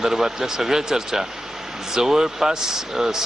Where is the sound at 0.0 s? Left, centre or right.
Centre.